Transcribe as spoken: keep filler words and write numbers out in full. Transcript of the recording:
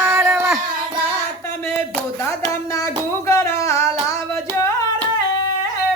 તમે ધોધા ધામના ઘૂઘરા લાવજો રે.